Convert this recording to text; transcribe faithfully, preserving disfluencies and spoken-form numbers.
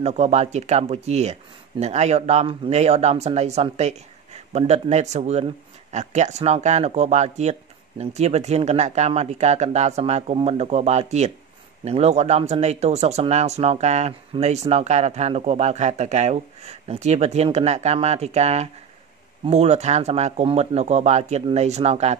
នគរបាលជាតិកម្ពុជា និងឯកឧត្តមនាយឧត្តមសេនីយ៍សន្តិបណ្ឌិតនេតសវឿន អគ្គស្នងការនគរបាលជាតិ និងជាប្រធានគណៈកម្មាធិការកណ្ដាលសមាគមមិត្តនគរបាលជាតិ និងលោកឧត្តមសេនីយ៍ទូសុកសំណាង ស្នងការនៃស្នងការដ្ឋាននគរបាលខេត្តតាកែវ និងជាប្រធានគណៈកម្មាធិការមូលដ្ឋានសមាគមមិត្តនគរបាលជាតិនៃស្នងការ។